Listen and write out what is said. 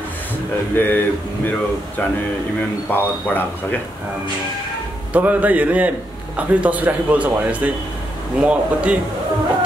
ले मेरो जाने इम्युन पावर बढाएको छ क्या। तपाईँको त हेर्नु यहाँ आफै तस्बिर आफै बोल्छ भने जस्तै म कति।